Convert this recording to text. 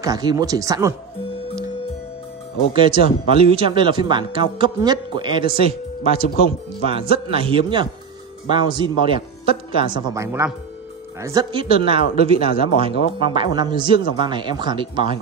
Cả khi mỗi chỉnh sẵn luôn. Ok chưa? Và lưu ý cho em đây là phiên bản cao cấp nhất của EDC 3.0 và rất là hiếm nhá. Bao zin bao đẹp, tất cả sản phẩm bảo hành một năm. Đấy, rất ít đơn vị nào dám bảo hành các vang bãi một năm, nhưng riêng dòng vang này em khẳng định bảo hành.